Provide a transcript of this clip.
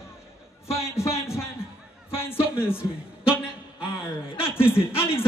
Find something else for me. Done that? All right, that is it. Alex.